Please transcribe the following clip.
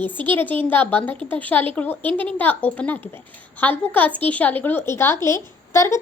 ಬೇಸಿಗೆ ರಜೆಯಿಂದ ಬಂದಾಗಿದ್ದ ಶಾಲೆಗಳು ಇಂದಿನಿಂದ ಓಪನ್ ಆಗಿವೆ. ಹಲವು ಖಾಸಗಿ ಶಾಲೆಗಳು ಈಗಾಗಲೇ ತರಗತಿ.